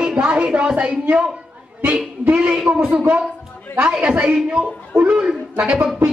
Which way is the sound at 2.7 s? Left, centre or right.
Right.